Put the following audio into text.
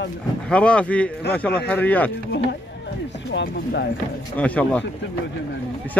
خرافي ما شاء الله، حريات ما شاء الله. 680.